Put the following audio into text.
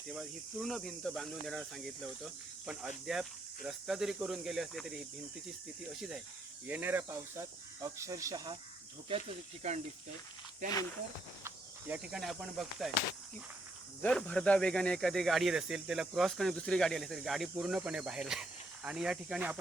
तेव्हा ही पूर्ण भिंत बांधून देणार सांगितलं होतं, पण अद्याप रस्ता जरी करून गेले असले तरी ही भिंतीची स्थिती अशीच आहे. येणाऱ्या पावसात अक्षरशः धोक्याचं ठिकाण दिसतंय. त्यानंतर या ठिकाणी आपण बघताय की जर भरधाव वेगाने एखादी गाडी येत असेल, त्याला क्रॉस करणे दुसरी गाडी आली तर गाडी पूर्णपणे बाहेर आहे. आणि या ठिकाणी आपण.